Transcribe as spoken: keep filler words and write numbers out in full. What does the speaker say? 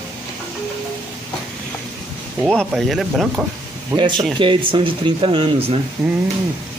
Ô, rapaz, ele é branco, ó. Bonitinho. Essa porque é a edição de trinta anos, né? Hum.